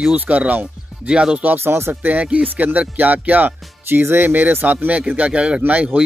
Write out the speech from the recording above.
Use कर रहा हूँ। जी हाँ दोस्तों, आप समझ सकते हैं कि इसके अंदर क्या क्या चीज़ें मेरे साथ में क्या क्या घटनाएं हुई।